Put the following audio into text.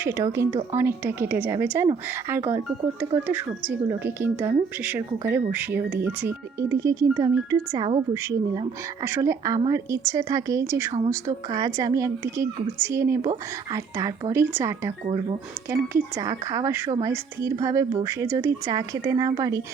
সেটাও কিন্তু অনেকটা কেটে যাবে জানো। আর গল্প করতে করতে সবজিগুলোকে কিন্তু আমি প্রেশার কুকারে বসিয়েও দিয়েছি। এদিকে কিন্তু আমি একটু চাও বসিয়ে নিলাম। আসলে আমার ইচ্ছে থাকে যে সমস্ত কাজ আমি একদিকে গুছিয়ে নেব আর তারপরেই চাটা করব। কেন কি চা খাওয়ার সময় স্থিরভাবে বসে যদি চা খেতে না পারি।